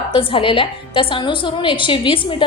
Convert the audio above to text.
झालेल्या आहे. त्यास अनुसरून 120 मीटर.